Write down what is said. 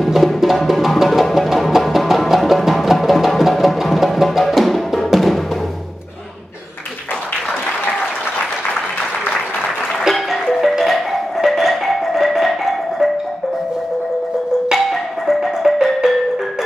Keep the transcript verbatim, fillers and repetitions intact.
(no speech)